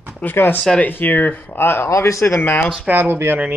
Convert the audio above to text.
I'm just gonna set it here. Obviously the mouse pad will be underneath.